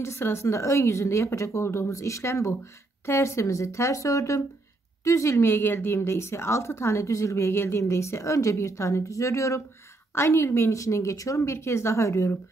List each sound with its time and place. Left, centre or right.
0.0 s a woman's voice: left
10.1 s a woman's voice: left